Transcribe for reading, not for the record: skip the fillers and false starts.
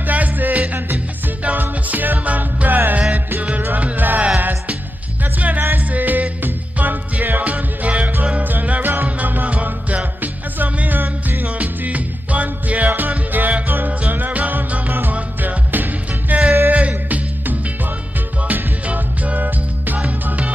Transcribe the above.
I say, and if you sit down with shame and pride, you will run last. That's when I say, hunt here, hunt here, hunt all around, I'm a hunter. I saw me hunty, hunty, hunt here, hunt here, hunt all around, I'm a hunter. Hey!